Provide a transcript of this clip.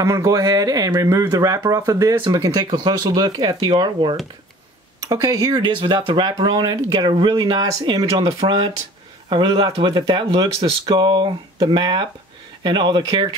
I'm going to go ahead and remove the wrapper off of this, and we can take a closer look at the artwork. Okay, here it is without the wrapper on it. Got a really nice image on the front. I really like the way that that looks, the skull, the map, and all the characters.